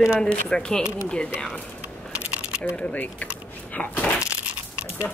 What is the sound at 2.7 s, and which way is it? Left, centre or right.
Speech, left.